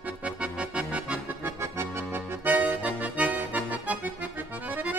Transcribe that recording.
(no speech)